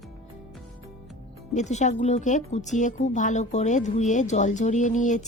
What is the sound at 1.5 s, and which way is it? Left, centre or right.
A woman's voice, left.